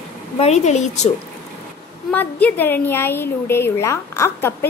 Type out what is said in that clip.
വഴിതെളിയിച്ചു. മധ്യധരണ്യാഴിയിലൂടെയുള്ള ആ കപ്പൽ.